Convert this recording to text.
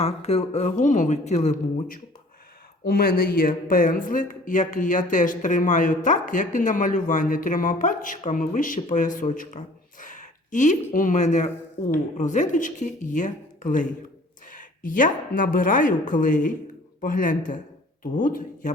Гумовий килимочок. У мене є пензлик, який я теж тримаю так, як і на малювання, трьома пальчиками вище поясочка. І у мене у розеточки є клей. Я набираю клей, погляньте, тут я